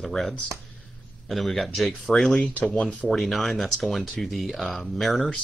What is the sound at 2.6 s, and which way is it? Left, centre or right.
Speech, left.